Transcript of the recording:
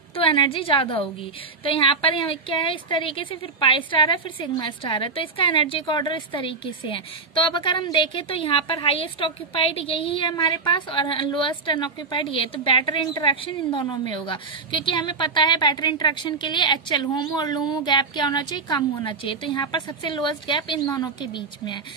तो एनर्जी ज़्यादा होगी। तो यहाँ पर क्या है इस तरीके से, फिर पाई स्टार है, फिर सिग्मा स्टार है, तो इसका एनर्जी का ऑर्डर इस तरीके से है। तो अब अगर हम देखें तो यहाँ पर हाईएस्ट ऑक्यूपाइड यही है हमारे पास और लोएस्ट अनऑक्यूपाइड ये, तो बेटर इंटरेक्शन इन दोनों में होगा, क्योंकि हमें पता है बेटर इंटरेक्शन के लिए HL होमो और लूमो गैप क्या होना चाहिए, कम होना चाहिए। तो यहाँ पर सबसे lowest gap in दोनों के बीच में है।